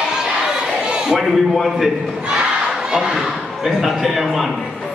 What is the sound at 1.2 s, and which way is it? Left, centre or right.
Speech, centre.